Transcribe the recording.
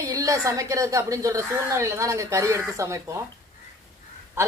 இல்லை சமைக்கிறதுக்கு அப்படின்னு சொல்கிற சூழ்நிலையில தான் நாங்கள் கறி எடுத்து சமைப்போம்.